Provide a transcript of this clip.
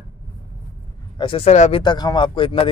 ऐसे सर, अभी तक हम आपको इतना।